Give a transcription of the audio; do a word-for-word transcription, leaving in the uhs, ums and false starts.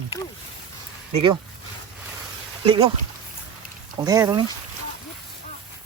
หลีกเร็ว หลีกเร็ว ของแท้ตรงนี้